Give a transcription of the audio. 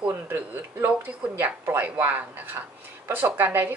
คุณหรือโลกที่คุณอยากปล่อยวางนะคะ ประสบการณ์ใดที่